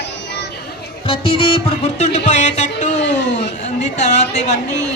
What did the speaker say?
ప్రతిదీ ఇప్పుడు గుర్తుండిపోయేటట్టు ఉంది. తర్వాత ఇవన్నీ.